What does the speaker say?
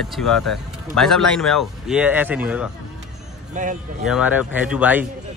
अच्छी बात है। भाई साहब लाइन में आओ, ये ऐसे नहीं होगा। ये हमारे फैजू भाई।